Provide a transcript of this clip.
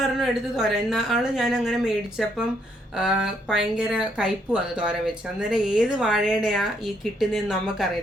ഒരെണ്ണം എടുത്ത് തോരൻ. ഇന്നാൾ ഞാൻ അങ്ങനെ മേടിച്ചപ്പം ഭയങ്കര കയ്പ്പ് വന്നു തോരൻ വെച്ച്. അന്നേരം ഏത് വാഴയുടെയാ ഈ കിട്ടുന്നതെന്ന് നമുക്കറിയാം.